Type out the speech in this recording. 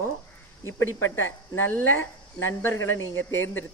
இப்படிப்பட்ட நல்ல நண்பர்களை நீங்கள் தேர்ந்தெடுத்து.